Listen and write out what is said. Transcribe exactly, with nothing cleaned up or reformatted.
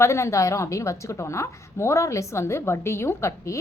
பதினைந்தாயிரம் அப்படின்னு வச்சுக்கிட்டோம்னா, மோரார் லெஸ் வந்து வட்டியும் கட்டி.